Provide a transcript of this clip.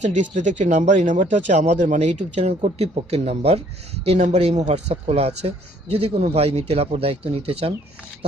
ডিসপ্লেতে একটি নাম্বার, এই নাম্বারটা হচ্ছে আমাদের মানে ইউটিউব চ্যানেল কর্তৃপক্ষের নাম্বার। এই নাম্বারে ইমো হোয়াটসঅ্যাপ খোলা আছে। যদি কোনো ভাই মিতেল আপুর দায়িত্ব নিতে চান।